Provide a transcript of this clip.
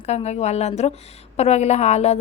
ಹಂಗಾಗಿ ಒಲ್ಲೆ ಅಂದರು. ಪರವಾಗಿಲ್ಲ, ಹಾಲು ಅದು.